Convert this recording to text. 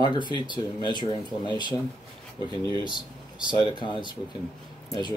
Thermography to measure inflammation. We can use cytokines. We can measure